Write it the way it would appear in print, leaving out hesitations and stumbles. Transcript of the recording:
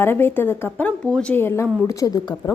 வரவேற்றதுக்கப்புறம் பூஜையெல்லாம் முடிச்சதுக்கப்புறம்.